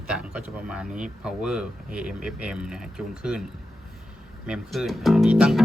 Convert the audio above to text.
ต่างก็จะประมาณนี้ power AM FM นะฮะจูนขึ้น เมมขึ้นอันนี้ตั้ง